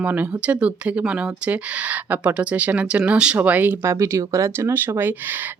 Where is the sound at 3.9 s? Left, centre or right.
Right.